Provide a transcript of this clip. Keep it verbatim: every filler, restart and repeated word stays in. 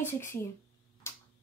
sixteen.